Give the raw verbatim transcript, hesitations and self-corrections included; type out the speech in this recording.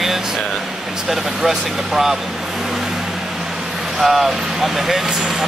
Yeah. Instead of addressing the problem. Uh, on the heads, on